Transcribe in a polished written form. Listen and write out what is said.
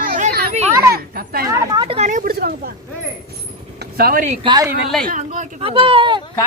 மாட்டுக்காரங்க பிடிச்சுக்கோங்கப்பா. சவரி காரி வெள்ளை. அப்போ.